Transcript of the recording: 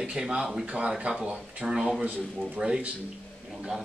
They came out, we caught a couple of turnovers or breaks, and got